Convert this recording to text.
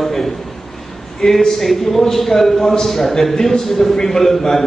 Is a theological construct that deals with the free will of man.